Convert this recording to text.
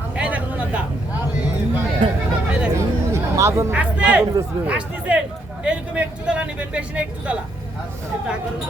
এই দেখুন ওনার দাম, এই দেখেন। আসতেছেন, এরকম একটু দালা নেবেন, বেশি না, একটু দালা। একটু।